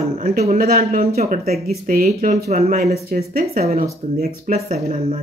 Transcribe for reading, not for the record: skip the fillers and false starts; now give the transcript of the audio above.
అంటే ఉన్న దాంట్లో నుంచి ఒకటి తగ్గిస్తే 8లో నుంచి 1 మైనస్ చేస్తే 7 వస్తుంది, x plus 7 అనమాట.